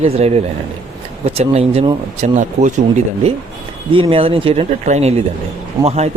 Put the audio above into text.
Gauge railway line అండి. ఒక చిన్న ఇంజిను, చిన్న కోచ్ ఉండేదండి. దీని మీద నుంచి ఏంటంటే ట్రైన్ వెళ్ళేదండి. మహా అయితే.